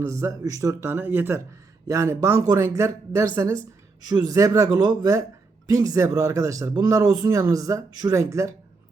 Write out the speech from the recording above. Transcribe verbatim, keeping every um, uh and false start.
Yanınızda üç dört tane yeter. Yani banko renkler derseniz şu Zebra Glow ve Pink Zebra arkadaşlar. Bunlar olsun yanınızda, şu renkler.